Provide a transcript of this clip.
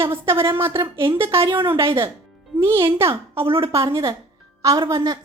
അവസ്ഥ വരാൻ മാത്രം എന്ത് കാര്യമാണ് ഉണ്ടായത്? നീ എന്താ അവളോട് പറഞ്ഞത്? അവർ വന്ന്